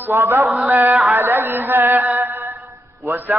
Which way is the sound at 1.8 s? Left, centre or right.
Right.